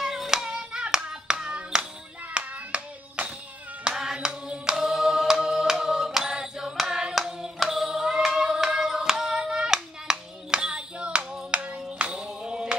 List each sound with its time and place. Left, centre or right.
0.0 s hands: centre
0.4 s hands: centre
2.3 s clapping: right
3.8 s hands: centre
7.5 s choir: centre
7.9 s child singing: centre
8.4 s hands: centre